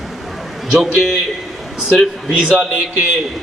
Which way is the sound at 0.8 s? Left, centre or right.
Centre.